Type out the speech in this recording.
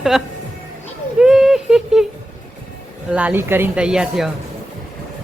લાલી કરીને તૈયાર થયો.